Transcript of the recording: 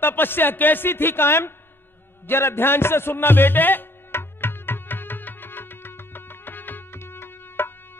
तपस्या कैसी थी कायम, जरा ध्यान से सुनना बेटे।